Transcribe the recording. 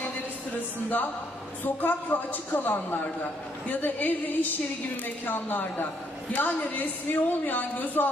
Sırasında sokak ve açık alanlarda ya da ev ve iş yeri gibi mekanlarda, yani resmi olmayan gözaltı.